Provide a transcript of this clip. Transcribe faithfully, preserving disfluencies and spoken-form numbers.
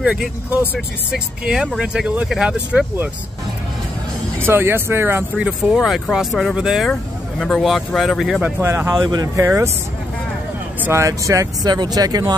We are getting closer to six P M We're gonna take a look at how the strip looks. So yesterday around three to four, I crossed right over there. I remember walked right over here by Planet Hollywood in Paris. So I checked several check-in lines.